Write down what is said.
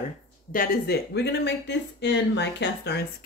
That is it. We're gonna make this in my cast iron skillet.